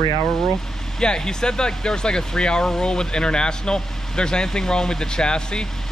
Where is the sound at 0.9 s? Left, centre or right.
Centre.